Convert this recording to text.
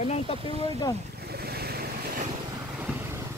Kanang Tupperware gang.